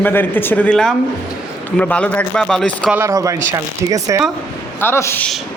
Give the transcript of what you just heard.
জিম্মেদারিতে ছেড়ে দিলাম। তোমরা ভালো থাকবা, ভালো স্কলার হবা ইনশাল্লাহ, ঠিক আছে? আরস।